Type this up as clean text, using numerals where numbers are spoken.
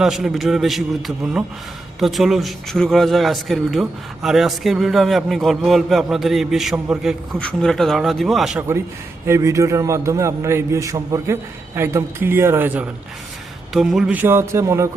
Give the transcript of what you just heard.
আসলে ভিডিওটা বেশি গুরুত্বপূর্ণ। তো চলো শুরু করা যাক আজকের ভিডিও। আর আজকের ভিডিওটা আমি আপনি গল্প গল্পে আপনাদের এবিএস সম্পর্কে খুব সুন্দর একটা ধারণা দিব। আশা করি এই ভিডিওটার মাধ্যমে আপনারা এবিএস সম্পর্কে একদম ক্লিয়ার হয়ে যাবেন। তো মূল বিষয় হচ্ছে, মনে